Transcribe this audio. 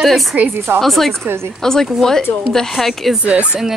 This crazy soft. I was like, what the heck is this? And then